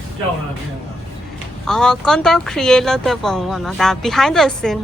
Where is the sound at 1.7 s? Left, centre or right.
Centre.